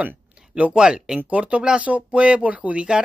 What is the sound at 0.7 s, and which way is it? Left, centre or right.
Speech, right.